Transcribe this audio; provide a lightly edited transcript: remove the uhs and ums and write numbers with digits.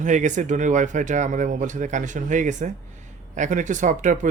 হয়ে গেছে, ড্রোনের ওয়াইফাইটা আমাদের মোবাইলের সাথে কানেকশন হয়ে গেছে। এখন একটু সফটওয়্যার।